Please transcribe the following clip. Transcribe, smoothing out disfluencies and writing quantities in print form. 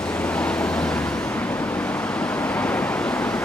(no speech)